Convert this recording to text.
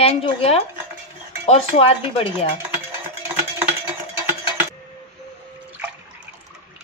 Change हो गया और स्वाद भी बढ़ गया।